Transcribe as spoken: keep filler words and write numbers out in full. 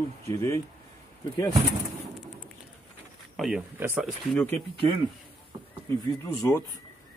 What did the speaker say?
Tirei. Porque é assim. Aí, ó, essa, esse pneu aqui é pequeno, em vez dos outros.